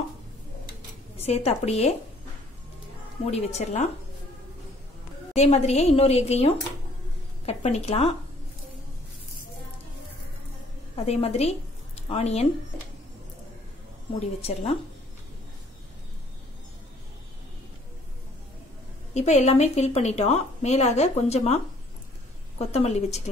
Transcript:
சேர்த்து அப்படியே மூடி வச்சிடலாம். இதே மாதிரியே இன்னொரு எக்கையும் கட் பண்ணிக்கலாம். அதே மாதிரி ஆனியன் மூடி வச்சிடலாம். இப்போ எல்லாமே ஃபில் பண்ணிட்டோம். மேலாக கொஞ்சமாக கொத்தமல்லி வச்சுக்கலாம்.